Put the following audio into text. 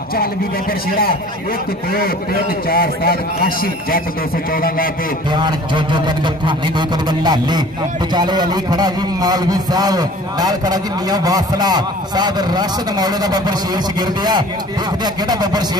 چل وی ببر شیرا، اک، دو، تن، چار، استاد کاشی جٹ 214 لا کے۔ دھیان جوجو کن فانی، دوئی کن لالی، وچالے علی کھڑا جی مولوی صاحب، نال کھڑا جی میاں واصلہ، استاد راشد مولے دا ببر شیر شاگرد آ۔ دیکھدے آں کیہڑا ببر شیر۔